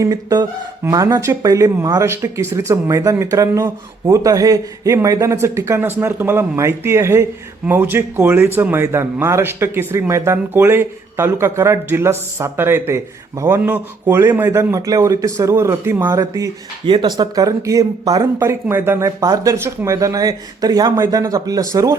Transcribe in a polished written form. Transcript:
निमित्त मानाचे पहिले महाराष्ट्र केसरीचं मैदान मित्रांनो होत आहे. हे मैदानाचं ठिकाण असणार तुम्हाला माहिती आहे, मौजे कोळेचं मैदान, महाराष्ट्र केसरी मैदान, कोळे, तालुका कराड, जिल्हा सातारा येथे. भावांनो, कोळे मैदान म्हटल्यावर इथे सर्व रथी महारथी येत असतात, कारण की हे पारंपरिक मैदान आहे, पारदर्शक मैदान आहे. तर ह्या मैदानात आपल्याला सर्व